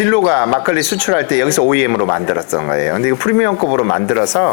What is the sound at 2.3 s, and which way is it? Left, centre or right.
Speech, left.